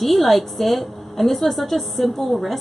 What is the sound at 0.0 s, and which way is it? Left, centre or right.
A woman's voice, centre.